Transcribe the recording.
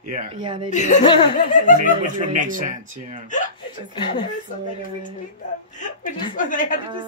Yeah. Yeah, they do. I mean, which would make sense, you know. I just thought there was something in between them, which is what I had to just.